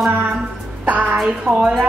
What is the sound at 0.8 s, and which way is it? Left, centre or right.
Speech, right.